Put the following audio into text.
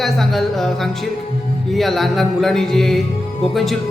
काय सांगशील की या लहान लहान मुलांनी जे कोकणशील?